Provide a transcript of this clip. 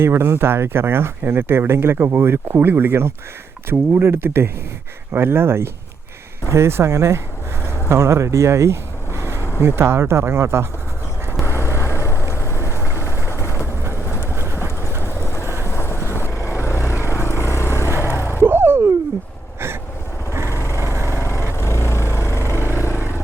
ഇവിടെ നിന്ന് താഴേക്ക് ഇറങ്ങാം. എന്നിട്ട് എവിടെയെങ്കിലുമൊക്കെ പോയി ഒരു കുളി കുളിക്കണം. ചൂടെടുത്തിട്ടേ വല്ലാതായി. ഹേസ് അങ്ങനെ നമ്മൾ റെഡിയായി. ഇനി താഴോട്ട് ഇറങ്ങാം കേട്ടോ.